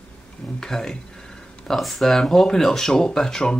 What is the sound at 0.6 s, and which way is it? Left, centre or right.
Speech, centre.